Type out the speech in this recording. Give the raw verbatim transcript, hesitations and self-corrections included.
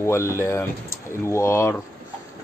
هو ال- الوقار.